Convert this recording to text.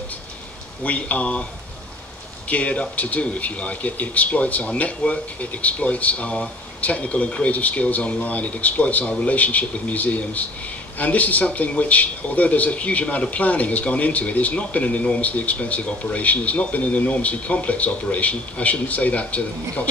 We are geared up to do, if you like. It exploits our network, it exploits our technical and creative skills online, it exploits our relationship with museums. And this is something which, although there's a huge amount of planning has gone into it, it's not been an enormously expensive operation, it's not been an enormously complex operation. I shouldn't say that to the culture.